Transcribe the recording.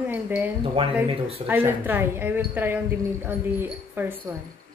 And then The one in the middle for the I will try. I will try on the first one.